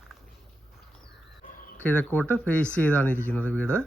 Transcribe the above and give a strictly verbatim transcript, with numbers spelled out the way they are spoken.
കിഴക്കോട്ട് ഫേസ് ചെയ്താണ് ഇരിക്കുന്നത് വീട്.